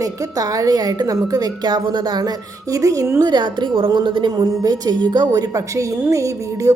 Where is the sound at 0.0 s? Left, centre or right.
Right.